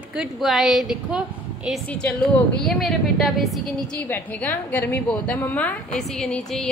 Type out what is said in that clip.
Good boy. देखो AC चालू हो गई है, मेरे बेटा अब एसी के नीचे ही बैठेगा। गर्मी बहुत है मम्मा, एसी के नीचे ही।